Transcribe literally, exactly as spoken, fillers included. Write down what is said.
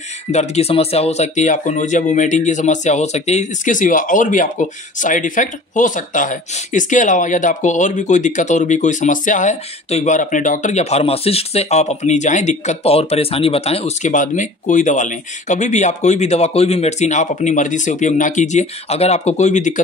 दर्द की समस्या हो सकती है, आपको नोजिया वोमिटिंग की समस्या हो सकती है। इसके सिवा और भी आपको साइड इफेक्ट हो सकता है। इसके अलावा यदि आपको और भी कोई दिक्कत और भी कोई समस्या है तो एक बार अपने डॉक्टर या फार्मासिस्ट से आप अपनी जाएं, दिक्कत और परेशानी बताएं, उसके बाद में कोई दवा लें। कभी भी आप कोई भी दवा, कोई भी मेडिसिन आप अपनी मर्जी से उपयोग ना कीजिए। अगर आपको कोई भी दिक्कत।